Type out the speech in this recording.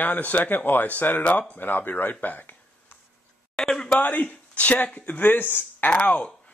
On a second while I set it up, and I'll be right back. Hey everybody, check this out.